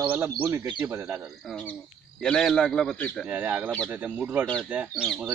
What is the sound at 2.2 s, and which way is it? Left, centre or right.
Speech, centre.